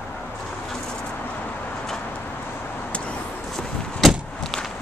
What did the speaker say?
(no speech)